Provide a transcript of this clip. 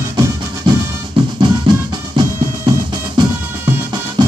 (no speech)